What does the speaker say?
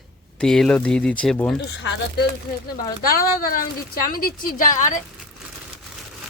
তেলও দিয়ে দিচ্ছে বোন। একটু সাদা তেল থাকলে ভালো। দাঁড়া দাঁড়া দাঁড়া, আমি দিচ্ছি, আমি দিচ্ছি, যা। আরে।